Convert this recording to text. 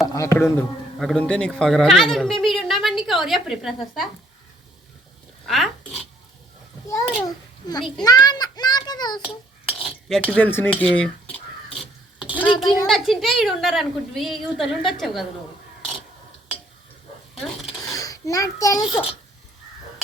అక్కడ ఉండు, అక్కడ ఉంటే నీకు ఫగరాదు. కాదు, మేము ఈడ ఉన్నామని నీకు ఎవరు చెప్పరు ప్రశస్త? ఆ? ఎవరు? నాకే తెలుసు. ఎట్టు తెలుసు నీకు? నువ్వు ఇక్కడ వచ్చింటే ఈడ ఉన్నారు అనుకుంటువి, యువతలు ఉండొచ్చావు కదా నువ్వు. నాకు తెలుసు.